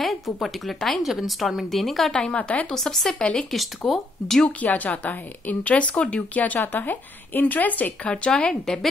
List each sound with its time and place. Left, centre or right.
0.0 s a woman's voice: centre
2.3 s speech: left
2.7 s a woman's voice: centre
3.2 s speech: centre
3.5 s a woman's voice: centre
4.5 s speech: left
8.1 s speech: centre